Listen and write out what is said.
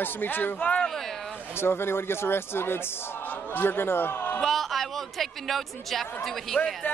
Nice to meet you. So if anyone gets arrested, you're gonna... Well, I will take the notes and Jeff will do what he can.